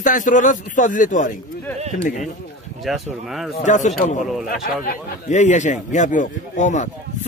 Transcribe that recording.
Tanishtirib yuborasiz, ustozingizni aytib yuboring. Kimligini? Jasurman, Jasur polvon. Polvonlar shogirdiman. Yey, yashang, gap yo'q. Omad.